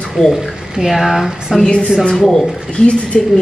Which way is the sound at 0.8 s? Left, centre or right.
Centre.